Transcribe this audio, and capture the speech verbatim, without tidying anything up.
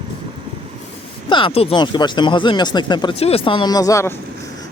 Та, тут знову ж таки, бачите, магазин "М'ясник" не працює станом на зараз.